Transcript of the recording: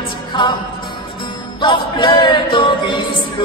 Gehabt. Doch blöderweise.